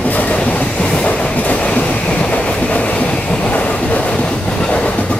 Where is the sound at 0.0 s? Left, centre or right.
Left.